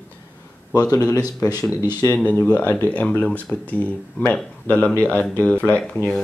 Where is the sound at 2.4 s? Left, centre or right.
Left.